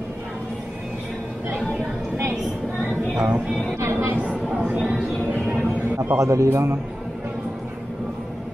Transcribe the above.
Nice. Ah. Nice. Napakadali lang, no?